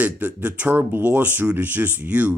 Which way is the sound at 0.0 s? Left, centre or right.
Right.